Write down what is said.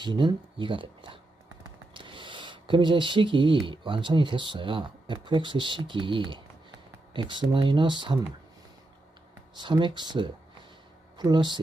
B는 2가 됩니다. 그럼 이제 식이 완성이 됐어요. fx 식이 x-3, 3x 플러스.